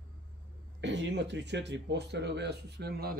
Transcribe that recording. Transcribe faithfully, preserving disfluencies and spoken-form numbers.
Ima tri, četiri postare, ove su sve mlade.